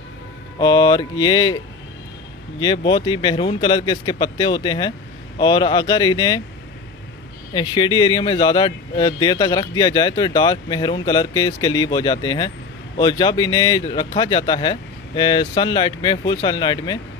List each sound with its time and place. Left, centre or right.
0.6 s speech: centre
2.6 s speech: left
7.5 s speech: centre